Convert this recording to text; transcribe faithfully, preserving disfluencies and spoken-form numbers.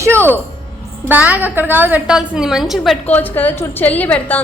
Shoe bag అక్కడ కాదు పెట్టాల్సింది, మంచిగా పెట్టుకోవచ్చు కదా. చూడు, చెల్లి పెడతా.